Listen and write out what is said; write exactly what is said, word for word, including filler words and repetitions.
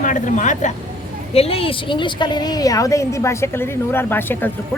ಮಾಡಿದ್ರೆ ಮಾತ್ರ. ಎಲ್ಲೇ ಇಶ್ ಇಂಗ್ಲೀಷ್ ಕಲೀರಿ, ಯಾವುದೇ ಹಿಂದಿ ಭಾಷೆ ಕಲೀರಿ, ನೂರಾರು ಭಾಷೆ ಕಲಿತ್ರು ಕೂಡ.